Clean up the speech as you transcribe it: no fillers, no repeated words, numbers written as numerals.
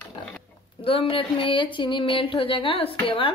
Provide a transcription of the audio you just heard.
2 minute में ये चीनी मेल्ट हो जाएगा। उसके बाद।